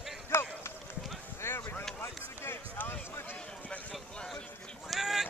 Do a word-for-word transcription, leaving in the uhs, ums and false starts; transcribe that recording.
Go. There we go. Right to the gate. Now let's switch it.